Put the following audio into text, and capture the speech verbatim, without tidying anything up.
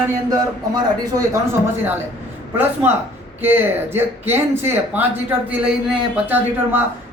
અંદર અમારા અઢીસોથી ત્રણસો મશીન હાલે. પ્લસમાં કે જે કેન છે, પાંચ લીટરથી લઈને પચાસ લીટરમાં.